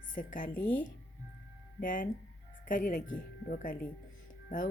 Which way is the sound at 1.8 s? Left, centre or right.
Left.